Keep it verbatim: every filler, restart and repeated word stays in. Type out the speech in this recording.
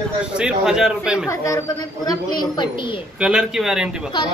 सिर्फ हजार रुपए में. सिर्फ हजार रुपए में, पूरा प्लेन पट्टी है. कलर की वारंटी बताओ.